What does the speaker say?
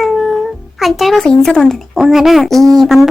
팔이 짧아서 인사도 안 되네. 오늘은 이